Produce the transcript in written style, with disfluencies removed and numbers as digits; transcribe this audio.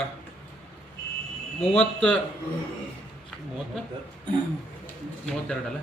30, 30, 32 ಅಲ್ಲ.